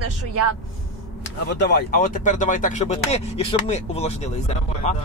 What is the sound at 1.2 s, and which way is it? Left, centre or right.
Speech, left.